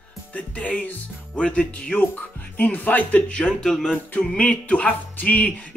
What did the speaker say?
The days where the Duke invite the gentleman to meet, to have tea.